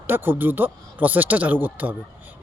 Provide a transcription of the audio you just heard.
খুব দ্রুত প্রসেসটা চালু করতে হবে।